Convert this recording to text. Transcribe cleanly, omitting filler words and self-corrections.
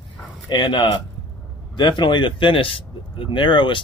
And definitely the thinnest, the narrowest